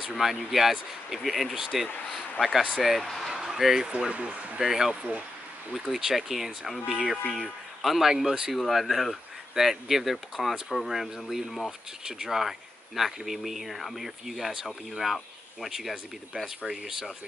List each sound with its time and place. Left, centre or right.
0.1 s speech: centre
3.3 s a sound: centre
4.1 s speech: right
4.6 s speech: centre
8.1 s speech: centre
8.5 s speech: centre